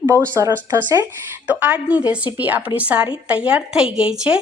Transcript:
બહુ સરસ થશે. તો આજની રેસીપી આપણી સારી તૈયાર થઈ ગઈ છે.